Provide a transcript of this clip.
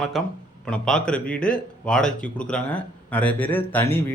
வணக்கம். இப்போ நான் பார்க்குற வீடு வாடகைக்கு கொடுக்குறாங்க. நிறைய பேர் தனி வீடு.